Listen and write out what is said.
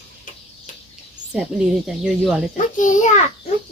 แซ่บอีหลีเลยจ้ะยั่วๆเลยจ้ะ เมื่อกี้อ่ะเมื่อ